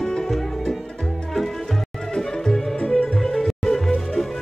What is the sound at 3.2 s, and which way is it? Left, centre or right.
Music, centre.